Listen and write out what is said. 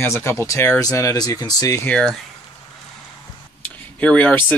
Has a couple tears in it, as you can see here. Here we are sitting.